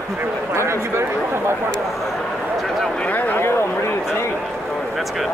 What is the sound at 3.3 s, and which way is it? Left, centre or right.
Speech, left.